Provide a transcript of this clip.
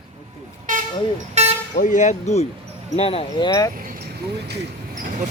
ওই 1 2, না না, 1 2 3।